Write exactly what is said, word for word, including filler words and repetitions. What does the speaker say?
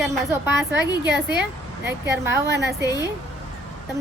અત્યારમાં જો પાંચ વાગી ગયા છે, અત્યારમાં આવવાના છે એ.